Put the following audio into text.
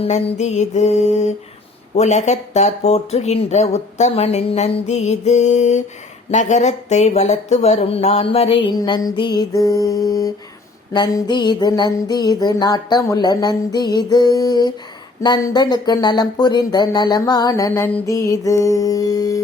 நந்தி இது. உலகத்தார் போற்றுகின்ற உத்தமனின் நந்தி இது. நகரத்தை வளர்த்து வரும் நான்மறையின் நந்தி இது. நந்தி இது நந்தி இது நாட்டமுள்ள நந்தி இது. நந்தனுக்கு நலம் புரிந்த நலமான நந்தி இது.